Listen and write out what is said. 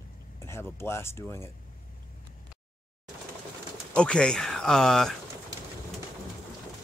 And have a blast doing it. Okay.